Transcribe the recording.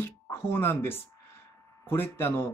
高なんです。これって